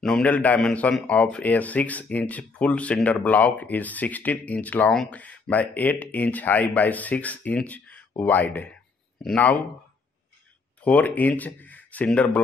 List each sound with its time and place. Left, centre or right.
0.0 s speech: centre
10.8 s speech: centre